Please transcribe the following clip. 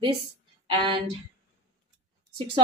This and Six.